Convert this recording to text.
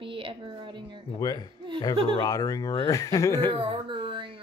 Be ever rotting. Ever rotting. Ever.